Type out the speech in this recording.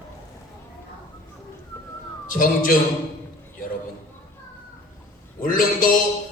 청중 여러분, 울릉도.